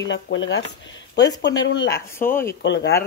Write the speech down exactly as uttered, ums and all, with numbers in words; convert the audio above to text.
La cuelgas. Puedes poner un lazo y colgar.